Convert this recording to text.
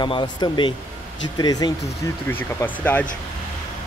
Malas também de 300 litros de capacidade.